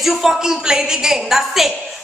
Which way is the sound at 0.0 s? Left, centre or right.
Centre.